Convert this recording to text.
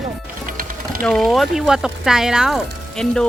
โอ้ยพี่วัวตกใจแล้ว เอ็นดู